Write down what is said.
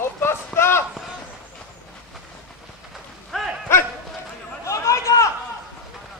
Aufpassen da! Hey! Hey! Weiter!